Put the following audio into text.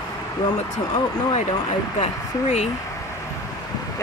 Roma. Oh, no, I don't. I've got three.